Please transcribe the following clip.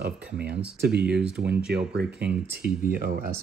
Of commands to be used when jailbreaking tvOS.